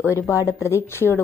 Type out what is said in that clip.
ഒരുപാട് പ്രതീക്ഷയോട്.